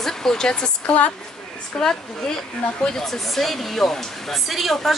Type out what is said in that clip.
Получается склад, где находится сырье. Сырье.